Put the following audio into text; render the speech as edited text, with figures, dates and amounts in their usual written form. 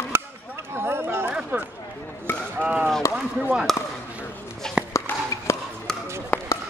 Talk to her about effort. 1-2-1.